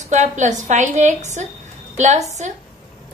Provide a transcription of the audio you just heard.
Square plus 5x plus.